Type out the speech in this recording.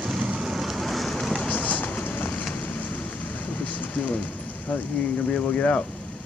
What's she doing? How he ain't going to be able to get out?